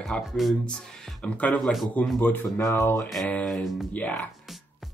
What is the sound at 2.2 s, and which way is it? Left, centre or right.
Speech, left.